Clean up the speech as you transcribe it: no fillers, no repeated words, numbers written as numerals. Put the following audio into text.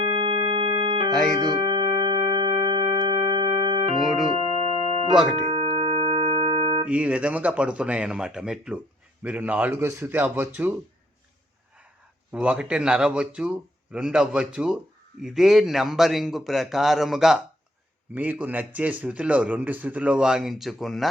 5 3 1 ఈ విధముగా పడుతున్నాయి అన్నమాట మెట్లు. మీరు నాలుగో స్థితి అవ్వచ్చు, 1.5 అవ్వచ్చు, 2 అవ్వచ్చు. ఇదే నెంబరింగ్ ప్రకారముగా మీకు నచ్చే శృతిలో రెండు శృతిలో వాయించుకున్న.